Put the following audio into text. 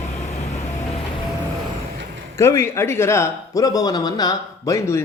ಕವಿ ಅಡಿಗರ ಪುರಭವನವನ್ನು ಬೈಂದೂರಿನ.